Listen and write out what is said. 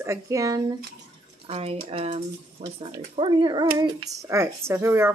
Again, I was not recording it right. All right, so here we are.